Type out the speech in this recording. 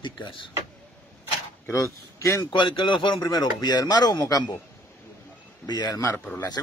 Creo, ¿cuáles fueron primero? ¿Villa del Mar o Mocambo? Villa del Mar, pero la segunda.